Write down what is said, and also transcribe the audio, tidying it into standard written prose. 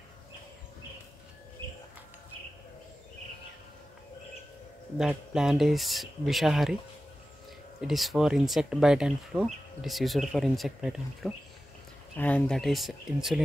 That plant is Vishahari. It is for insect bite and flu. It is used for insect bite and flu. And that is insulin.